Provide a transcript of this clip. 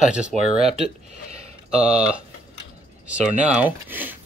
I just wire wrapped it. So now